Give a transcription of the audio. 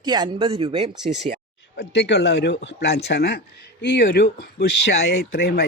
50 രൂപയും CC. ഒറ്റയ്ക്കുള്ള ഒരു പ്ലാന്റ്സാണ്. ഈ ഒരു ബുഷായ ഇത്രയും.